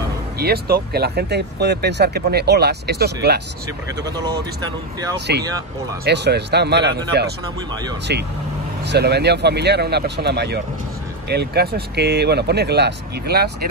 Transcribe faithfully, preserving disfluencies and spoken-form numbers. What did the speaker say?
Y esto, que la gente puede pensar que pone olas, esto es Glass. Sí, Sí, porque tú cuando lo viste anunciado Sí. ponía olas, ¿no? Eso es, estaba mal Era de una anunciado. Persona muy mayor. Sí, se lo vendía a un familiar, a una persona mayor. El caso es que, bueno, pone Glass, y Glass era